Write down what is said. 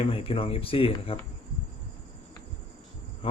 มาให้พี่น้อง FC นะครับ